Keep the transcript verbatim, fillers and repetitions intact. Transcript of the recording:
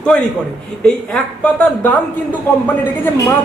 তৈরি করে। এই এক পাতার দাম কিন্তু কোম্পানি রেখেছে মাত্র।